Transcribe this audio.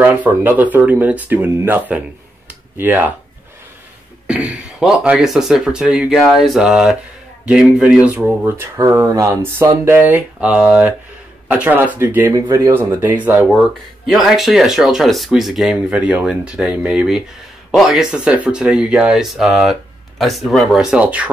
Around for another 30 minutes doing nothing. Yeah. Well, I guess that's it for today, you guys. Gaming videos will return on Sunday. I try not to do gaming videos on the days I work. You know, actually, yeah, sure, I'll try to squeeze a gaming video in today, maybe. Well, I guess that's it for today, you guys. Remember, I said I'll try.